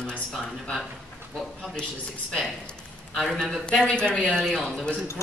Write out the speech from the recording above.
My spine about what publishers expect. I remember very, very early on there was a